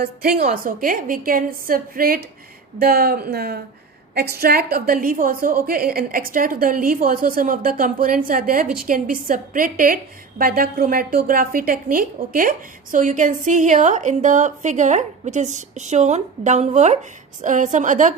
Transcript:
thing also. Okay, we can separate the extract of the leaf also. Okay, an extract of the leaf also, some of the components are there which can be separated by the chromatography technique. Okay, so you can see here in the figure which is shown downward, some other